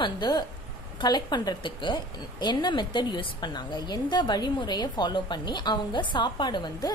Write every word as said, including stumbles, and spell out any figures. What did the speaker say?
வந்து கலெக்ட் பண்றதுக்கு என்ன மெத்தட் யூஸ் பண்ணாங்க, எந்த வழிமுறையை ஃபாலோ பண்ணி அவங்க சாப்பாடு வந்து.